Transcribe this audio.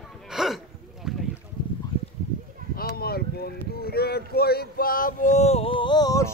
আমার বন্ধুরে কই পাবো?